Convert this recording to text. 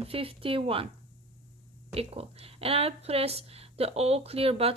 51 equal, and I press the AllClear button.